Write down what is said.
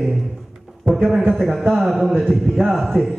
¿Por qué arrancaste a cantar? ¿Dónde te inspiraste?